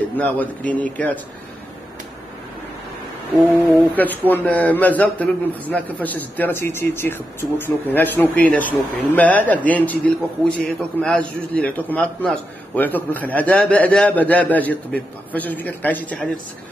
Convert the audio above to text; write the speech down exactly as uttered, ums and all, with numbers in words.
عندنا وهاد الكلينيكات، وكتكون مازال الطبيب المخزنه كيفاش دير تي تي تيخبطوك شنو كاين شنو كاين شنو كاين. ما هذاك دايما تيدير لك أخويا تيعيطوك مع الجوج الليل، يعيطوك مع اثناش ويعطوك بالخلعه. دابا دابا دابا جي الطبيب فاش تجي كتلقاي شي تحاليل خصك.